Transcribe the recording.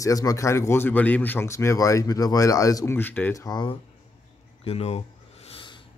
Erstmal keine große Überlebenschance mehr, weil ich mittlerweile alles umgestellt habe. Genau.